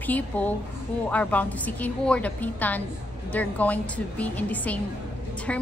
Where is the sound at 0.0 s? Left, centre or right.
Centre.